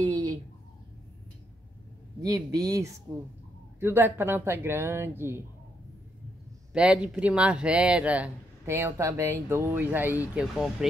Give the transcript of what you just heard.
De hibisco, tudo é planta grande. Pé de primavera, tenho também dois aí que eu comprei.